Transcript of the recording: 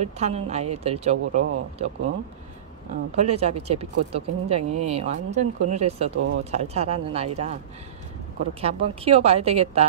타는 아이들 쪽으로 조금 벌레잡이 제비꽃도 굉장히 완전 그늘에서도 잘 자라는 아이라 그렇게 한번 키워봐야 되겠다.